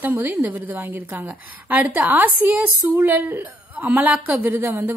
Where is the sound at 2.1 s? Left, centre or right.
Right.